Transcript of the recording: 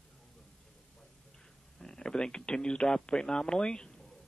Everything continues to operate nominally.